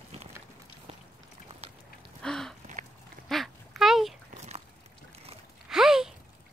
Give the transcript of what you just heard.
Hi. Hi.